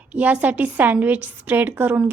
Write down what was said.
यासाठी sandwich spread करून.